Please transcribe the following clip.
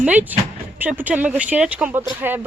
Myć. Przepłuczemy go ściereczką, bo trochę.